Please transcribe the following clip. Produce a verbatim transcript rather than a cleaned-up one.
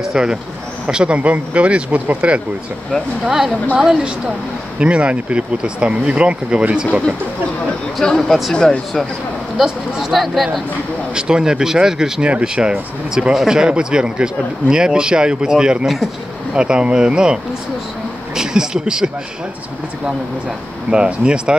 Оля. А что там, вам говорить, буду повторять будете? Да? Да, или мало ли что. Имена не перепутать там, и громко говорите только. Чисто под себя и все. Доступ, если что, я Грета. Что не обещаешь, говоришь, не обещаю. Типа, обещаю быть верным. Говоришь, не обещаю быть верным. А там, ну... Не слушай. Не слушай. Смотрите главное в глаза. Да, не ставь.